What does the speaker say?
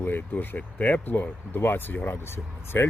Дуже тепло, 20 градусів по Цельсію.